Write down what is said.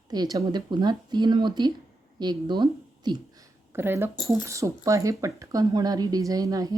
तर याच्यामध्ये पुन्हा 3 मोती, 1 2 3. करायला खूप सोपं आहे, पटकन होणारी डिझाईन आहे.